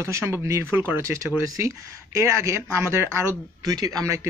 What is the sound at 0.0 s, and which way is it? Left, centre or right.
Speech, right.